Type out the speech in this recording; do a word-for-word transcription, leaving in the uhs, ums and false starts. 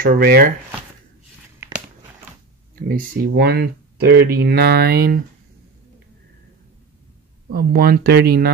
Rare. Let me see, one thirty-nine. one thirty-nine.